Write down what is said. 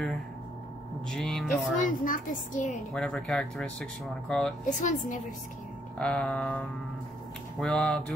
Gene. This one's not the scared. Whatever characteristics you want to call it. This one's never scared. We'll do.